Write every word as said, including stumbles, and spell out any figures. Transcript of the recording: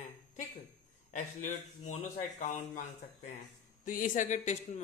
ठीक, absolute monocyte count मांग सकते हैं। तो ये सब के टेस्ट।